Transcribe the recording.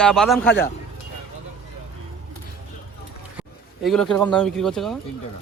বাদাম খাজা, এগুলো কিরকম দামে বিক্রি করছে কাকা?